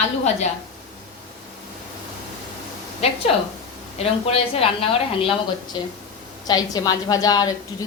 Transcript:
আলু ভাজা দেখছো, এরকম করে এসে রান্নাঘরে হ্যাংলামো করছে, চাইছে মাছ ভাজা আর একটু।